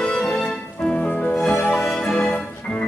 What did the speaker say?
(no speech)